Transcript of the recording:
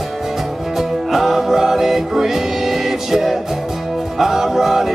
I'm Ronnie Greaves, yeah. I'm Ronnie.